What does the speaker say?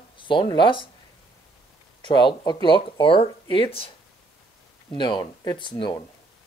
Son las 12 o'clock, or it's noon. It's noon.